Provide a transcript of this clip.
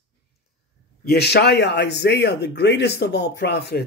Yeshaya, Isaiah, the greatest of all prophets.